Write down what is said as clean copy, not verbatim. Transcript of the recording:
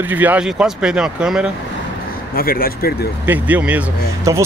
De viagem, quase perdeu uma câmera. Na verdade, perdeu. Perdeu mesmo. É. Então.